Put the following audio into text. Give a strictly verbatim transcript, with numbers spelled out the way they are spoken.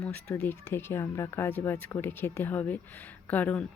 সমস্ত দিক থেকে আমরা কাজ বাজ করে খেতে হবে, কারণ।